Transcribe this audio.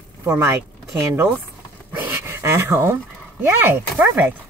For my candles at home. Yay, perfect.